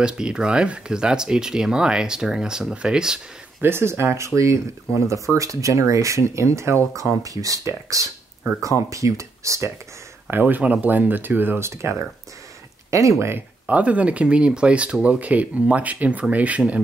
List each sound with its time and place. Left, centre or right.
0.0 s speech: centre
3.6 s speech: right
7.2 s speech: right
10.3 s speech: right
11.6 s speech: right
13.7 s speech: right